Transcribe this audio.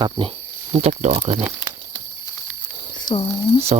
ครับนี่ มันจักดอกแล้วนี่ สอง ส